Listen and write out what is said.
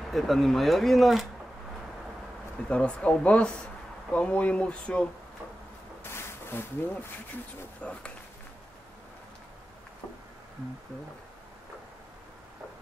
Это не моя вина. Это расколбас, по-моему, все. Подвинем чуть-чуть вот так. Вот так.